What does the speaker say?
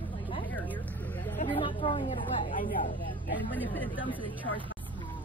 You're not throwing it away. I know. And when they put a dumpster, they charge.